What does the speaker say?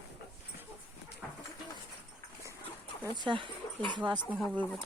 Це із власного виводку.